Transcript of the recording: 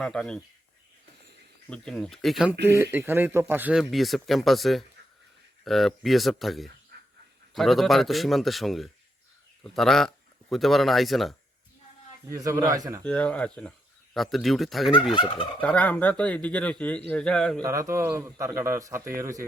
টানাটানি, বুঝছেন নি? এখানেই তো পাশে বিএসএফ ক্যাম্পাসে বিএসএফ থাকে, আমরা তো পারি তো সীমান্তের সঙ্গে, তো তারা কইতে পারে না, আইছে না? বিএসএফ আইছে না। কেউ আছে না। রাতে ডিউটি থাকেনি বিএসএফ? তারা, আমরা তো এদিকে রয়েছি, এটা। তারা তো তার কাটার সাথে রয়েছে।